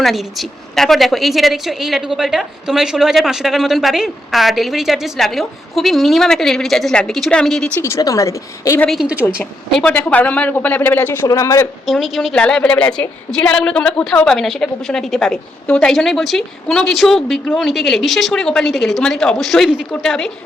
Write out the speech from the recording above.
দিয়ে দিচ্ছি। তারপর দেখো এই যেটা দেখছো, এই লাড্ডু গোপালটা তোমরা 16,500 টাকার মতন পাবে। আর ডেলিভারি চার্জেস লাগলেও খুবই মিনিমাম একটা ডেলিভারি চার্জেস লাগবে, কিছুটা আমি দিয়ে দিচ্ছি, কিছুটা তোমরা দেবে, এইভাবেই কিন্তু চলছে। এরপর দেখো 12 নম্বর গোপাল অ্যাভেলেবেল আছে, 16 নম্বর ইউনিক ইউনিক লালা অ্যাভেলেবেল আছে, যে লালাগুলো তোমরা কোথাও পাবে না সেটা গোপুসোনাটিতে পাবে। তো তাই জন্যই বলছি কোনো কিছু বিগ্রহ নিতে গেলে, বিশেষ করে গোপাল নিতে গেলে তোমাদেরকে অবশ্যই ভিজিট করতে হবে।